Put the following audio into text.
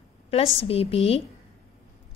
Plus VB.